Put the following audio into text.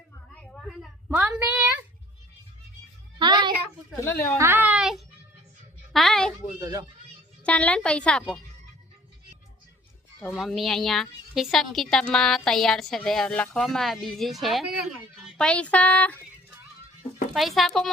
Mummy, હાય. કેટલા લેવાના? હાય હાય. બોલતા જાઓ. ચાંદલાને પૈસા આપો. તો મમ્મી અહીંયા હિસાબ કિતાબમાં તૈયાર છે, તે લખવામાં બીજી છે. પૈસા, પૈસા આપો.